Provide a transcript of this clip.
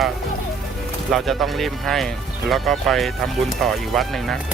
เราจะต้องรีบให้แล้วก็ไปทำบุญต่ออีกวัดหนึ่งนะ